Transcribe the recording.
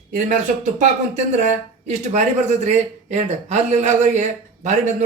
ಇದ್ರ ಮೇಲೆ ಸ್ವಲ್ಪ ತುಪ್ಪ ಹಾಕೊಂಡು ತಿಂದ್ರೆ ಇಷ್ಟು ಭಾರಿ ಬರ್ತೈತ್ರಿ. ಏನು ಹಲ್ಲಿಲ್ಲ ಆದವ್ರಿಗೆ ಭಾರಿ.